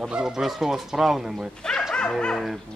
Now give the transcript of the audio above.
Обов'язково справними. Не